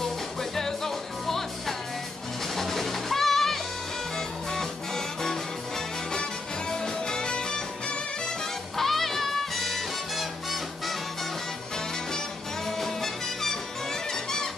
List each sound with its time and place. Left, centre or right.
0.0 s music: centre
8.7 s music: centre
12.6 s music: centre